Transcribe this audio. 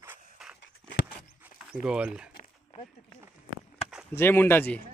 गोल। जय मुंडा जी।